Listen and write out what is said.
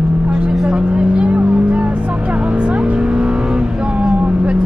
Quand j'étais avec Xavier, on montait à 145 dans